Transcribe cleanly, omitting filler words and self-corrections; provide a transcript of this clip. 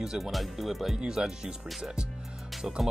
Use it when I do it, but usually I just use presets. So come